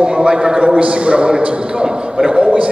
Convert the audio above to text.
My life, I could always see what I wanted to become, but I always